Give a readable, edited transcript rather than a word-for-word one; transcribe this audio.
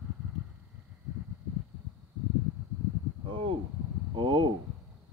Oh, oh.